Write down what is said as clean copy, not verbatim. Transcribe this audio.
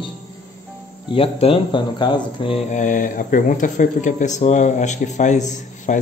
E a tampa, no caso, a pergunta foi porque a pessoa acho que faz